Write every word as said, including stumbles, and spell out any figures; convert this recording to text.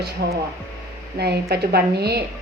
ช ในปัจจุบันนี้